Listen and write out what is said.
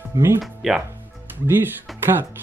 Me? Yeah. This cat.